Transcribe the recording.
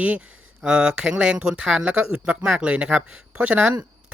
แข็งแรงทนทานแล้วก็อึดมากๆเลยนะครับ เพราะฉะนั้น